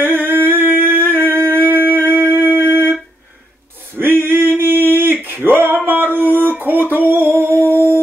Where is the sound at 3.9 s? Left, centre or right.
Right.